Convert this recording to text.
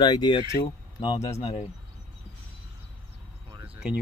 Idea too. No, that's not it. What is it? Can you?